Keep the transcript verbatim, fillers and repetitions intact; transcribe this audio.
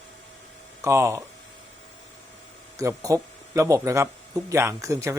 ก็ เกือบครบระบบเลยครับ ทุกอย่างเครื่องใช้ไฟ